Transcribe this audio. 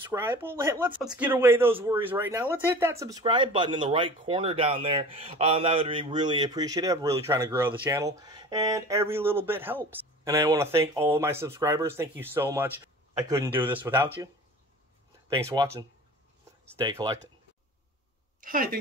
Subscribe. Well, let's get away those worries right now. Let's hit that subscribe button in the right corner down there. That would be really appreciative. I'm really trying to grow the channel, and every little bit helps. And I want to thank all of my subscribers. Thank you so much. I couldn't do this without you. Thanks for watching. Stay collecting. Hi, thanks.